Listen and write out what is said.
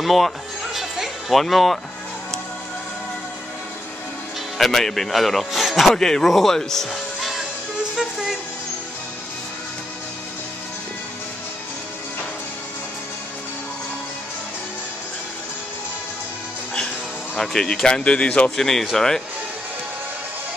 One more. One more. It might have been, I don't know. Okay, rollouts. It was 15. Okay, you can do these off your knees, alright?